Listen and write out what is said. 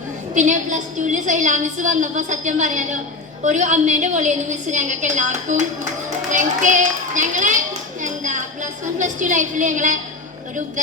പിന്നെ plus 2-ല് Sahila miss വന്നപ്പോൾ സത്യം പറയാലോ, ഒരു അമ്മേന്റെ പോലെയായിരുന്നു മിസ് ഞങ്ങൾക്ക് എല്ലാവർക്കും. ഞങ്ങളെ എന്താ +1 +2 ലൈഫിൽ ഞങ്ങളെ ഒരു.